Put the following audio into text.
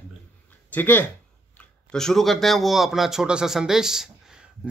ठीक है, तो शुरू करते हैं वो अपना छोटा सा संदेश।